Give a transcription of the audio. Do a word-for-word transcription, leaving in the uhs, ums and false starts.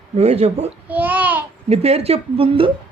నువ్వే చెప్పు. నీ పేరు చెప్పు ముందు.